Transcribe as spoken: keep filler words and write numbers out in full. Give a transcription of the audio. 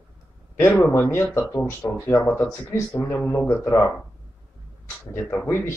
Первый момент о том, что вот я мотоциклист, у меня много травм. Где-то вывихи.